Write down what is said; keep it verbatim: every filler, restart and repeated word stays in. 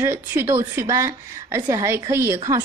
祛痘祛斑，而且还可以抗。